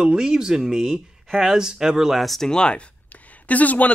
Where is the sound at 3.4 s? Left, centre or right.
Left.